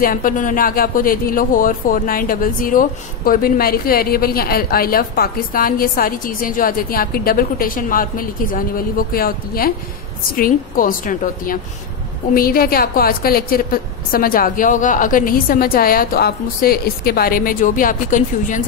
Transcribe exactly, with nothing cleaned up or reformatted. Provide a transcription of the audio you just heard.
Example उन्होंने आगे आपको दे दी Lahore four nine double zero, कोई भी न्यूमेरिक वेरिएबल या I love Pakistan, ये सारी चीज़ें जो आ जाती हैं आपकी double quotation mark में लिखी जाने वाली, वो क्या होती हैं, स्ट्रिंग कांस्टेंट होती हैं। उम्मीद है कि आपको आज का लेक्चर समझ आ गया होगा। अगर नहीं समझ आया तो आप मुझसे इसके बारे में जो भी आपकी कंफ्यूजन।